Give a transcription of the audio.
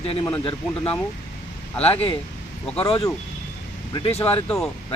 డేని మనం జరుపుకుంటున్నాము. అలాగే ఒకరోజు బ్రిటిష్ వారితో.